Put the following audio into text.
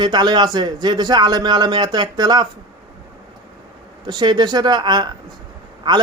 তালে আছে, যে দেশে আলেমে আলেমে এত একতেলাফ, তো সেই দেশের।